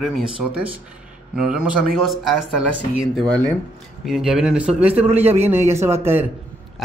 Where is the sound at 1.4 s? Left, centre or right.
Centre.